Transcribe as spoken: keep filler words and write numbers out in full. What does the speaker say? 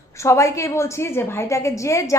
সবাইকেই বলছি যে ভাইটাকে যে যা।